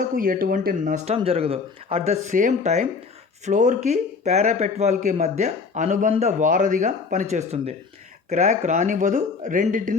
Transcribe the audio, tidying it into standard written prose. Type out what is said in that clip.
ఎటువంటి నష్టం జరగదు. At the same time ఫ్లోర్కి పారాపెట్ వాల్కి మధ్య అనుబంధ వారధిగా పనిచేస్తుంది. క్రాక్ రానివ్వదు, రెండింటిని.